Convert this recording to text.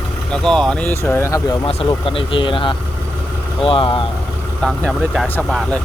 แล้วก็อันนี้เฉยๆนะครับ เดี๋ยวมาสรุปกันอีกทีนะฮะ เพราะว่า ตังค์ยังไม่ได้จ่ายสักบาทเลย